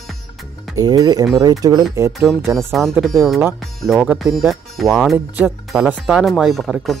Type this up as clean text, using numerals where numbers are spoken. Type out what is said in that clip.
7 എമിറേറ്റുകളിൽ ഏറ്റവും ജനസാന്ദ്രതയുള്ള ലോകത്തിൻ്റെ വാണിജ്യ തലസ്ഥാനമായി മാറിക്കൊണ്ടിരിക്കുന്ന.